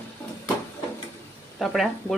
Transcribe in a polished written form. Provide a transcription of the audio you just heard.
તો આપણે ગોળ.